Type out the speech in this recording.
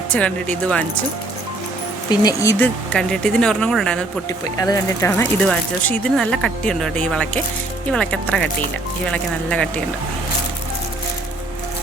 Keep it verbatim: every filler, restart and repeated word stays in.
പച്ച കണ്ടിട്ട് ഇത് വാങ്ങിച്ചു. പിന്നെ ഇത് കണ്ടിട്ട് ഇതിന്റെ ഒരെണ്ണം കൂടെ ഉണ്ടായിരുന്നു, അത് പൊട്ടിപ്പോയി. അത് കണ്ടിട്ടാണ് ഇത് വാങ്ങിച്ചത്. പക്ഷേ ഇതിന് നല്ല കട്ടിയുണ്ട് കേട്ടോ ഈ വളയ്ക്ക്. ഈ വളയ്ക്ക് അത്ര കട്ടിയില്ല, ഈ വളയ്ക്ക് നല്ല കട്ടിയുണ്ട്.